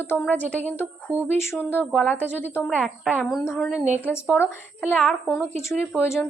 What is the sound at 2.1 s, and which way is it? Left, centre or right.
Speech, left.